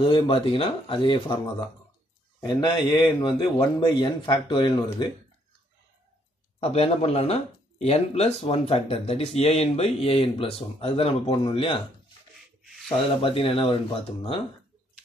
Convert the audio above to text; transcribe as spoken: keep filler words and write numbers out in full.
அதுலேயும் பார்த்தீங்கன்னா அதே ஃபார்முலா தான். என்ன ஏஎன் வந்து ஒன் பை என் ஃபேக்டோரியல்னு வருது. அப்போ என்ன பண்ணலாம்னா n plus one factor, that is a n by a n plus one, அதுதான் நம்ம போடணும் இல்லையா? ஸோ அதில் பார்த்தீங்கன்னா என்ன வரும்னு பார்த்தோம்னா.